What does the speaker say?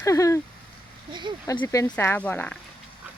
เพิ่นสิเป็นสาวบ่ล่ะ